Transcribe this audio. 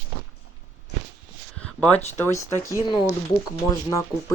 Бачите, ось такий ноутбук можна купити.